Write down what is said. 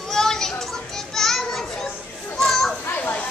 Rolling.